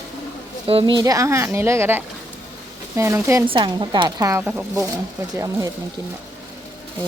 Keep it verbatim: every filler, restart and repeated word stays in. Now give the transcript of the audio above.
เออมีเดี๋ยวอาหารนี่เลยก็ได้ แม่น้องเทนสั่งผักกาดขาวกับผักบุ้งเพื่อจะเอามาเห็ดมันกินน่ะ